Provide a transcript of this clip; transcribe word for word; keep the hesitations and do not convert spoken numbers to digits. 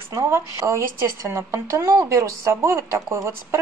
Снова, естественно, пантенол беру с собой, вот такой вот спрей.